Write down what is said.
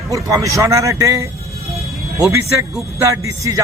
কমিশনারেটে Abhishek Gupta DC.